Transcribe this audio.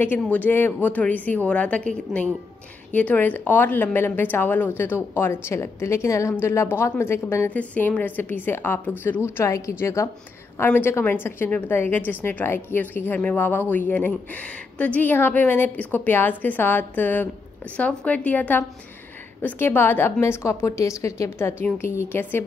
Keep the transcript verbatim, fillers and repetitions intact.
लेकिन मुझे वो थोड़ी सी हो रहा था कि नहीं, ये थोड़े और लंबे लंबे चावल होते तो और अच्छे लगते, लेकिन अल्हम्दुलिल्लाह बहुत मज़े के बने थे। सेम रेसिपी से आप लोग ज़रूर ट्राई कीजिएगा और मुझे कमेंट सेक्शन में बताइएगा जिसने ट्राई की है उसके घर में वाह वाह हुई है नहीं। तो जी यहाँ पे मैंने इसको प्याज के साथ सर्व कर दिया था। उसके बाद अब मैं इसको आपको टेस्ट करके बताती हूँ कि ये कैसे।